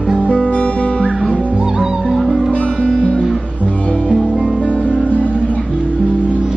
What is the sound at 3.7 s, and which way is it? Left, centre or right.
Music, left.